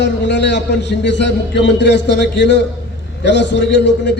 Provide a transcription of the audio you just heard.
रुग्णालय आपण शिंदेसाहेब मुख्यमंत्री असताना केलं, त्याला स्वर्गीय लोकनेते.